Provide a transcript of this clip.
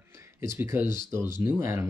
It's because those new animals